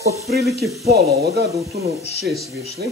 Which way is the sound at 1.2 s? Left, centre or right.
Right.